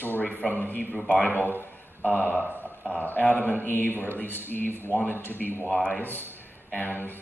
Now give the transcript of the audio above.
Story from the Hebrew Bible. Adam and Eve, or at least Eve, wanted to be wise, and